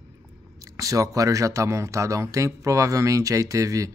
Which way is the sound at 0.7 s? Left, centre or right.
Right.